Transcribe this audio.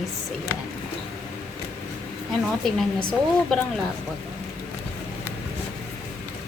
Ayan. Ano, tingnan nyo, sobrang lapot.